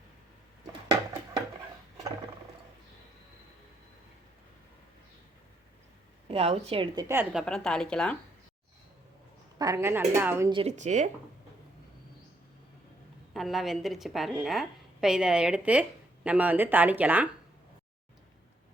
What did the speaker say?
இதை அவிச்சு எடுத்துட்டு அதுக்கப்புறம் தாளிக்கலாம். பாருங்கள், நல்லா அவிஞ்சிருச்சு, நல்லா வெந்துருச்சு பாருங்கள். இப்போ இதை எடுத்து நம்ம வந்து தாளிக்கலாம்.